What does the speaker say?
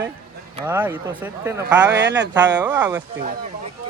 હા, એ તો છે જ તે ને. ફાવે એને જ ફાવે હો આ વસ્તુ.